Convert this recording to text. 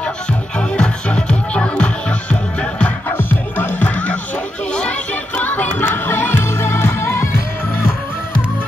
Shake it up, shake it for me. Shake it, shake it, shake it for me, my baby.